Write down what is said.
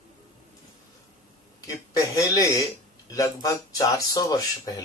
कि पहले लगभग 400 वर्ष पहले।